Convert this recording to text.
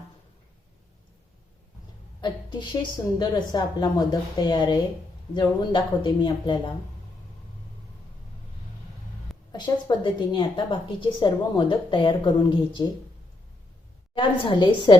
अतिशय सुंदर असा आपला मोदक तयार आहे. जवळून दाखवते मी आपल्याला. अशाच पद्धतीने आता बाकीचे सर्व मोदक तयार करून घ्यायचे. तयार झाले.